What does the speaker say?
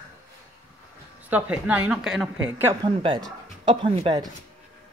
Stop it. No, you're not getting up here. Get up on the bed. Up on your bed.